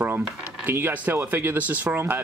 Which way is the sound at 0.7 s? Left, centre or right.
Right.